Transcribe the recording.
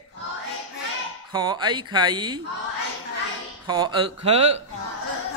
ខអីខៃ ខអឺខើ។